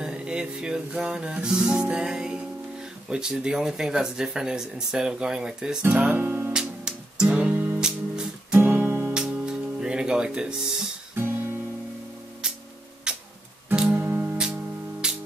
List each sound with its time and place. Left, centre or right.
0.0 s music: centre
3.1 s speech: centre
6.1 s music: right
6.5 s music: centre
7.5 s music: right
7.8 s music: centre
8.5 s guitar: right
9.1 s music: centre
13.1 s music: centre
13.8 s music: right
15.0 s music: centre